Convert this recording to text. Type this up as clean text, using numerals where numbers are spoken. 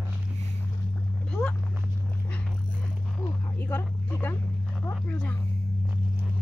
Pull up. Oh, you got it. Keep going. Pull up, reel down.